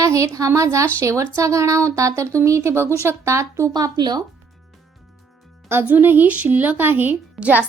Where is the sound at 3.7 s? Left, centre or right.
Right.